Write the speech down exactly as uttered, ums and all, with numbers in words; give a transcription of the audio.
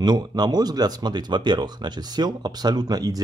Ну, на мой взгляд, смотрите, во-первых, значит, сел абсолютно идеально.